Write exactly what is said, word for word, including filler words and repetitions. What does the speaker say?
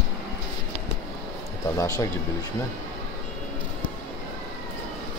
Ta nasza, gdzie byliśmy.